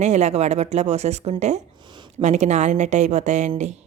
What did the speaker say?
ఇలాగ వడబట్టలో పోసేసుకుంటే మనకి నానినట్టు అయిపోతాయండి.